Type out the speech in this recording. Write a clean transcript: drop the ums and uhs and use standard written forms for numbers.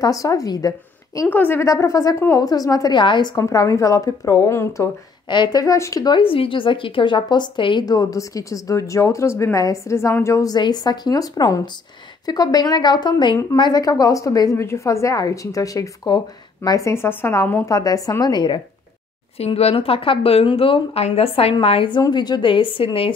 A sua vida. Inclusive, dá pra fazer com outros materiais, comprar um envelope pronto. Teve, eu acho que dois vídeos aqui que eu já postei dos kits de outros bimestres, onde eu usei saquinhos prontos. Ficou bem legal também, mas é que eu gosto mesmo de fazer arte, então achei que ficou mais sensacional montar dessa maneira. Fim do ano tá acabando, ainda sai mais um vídeo desse.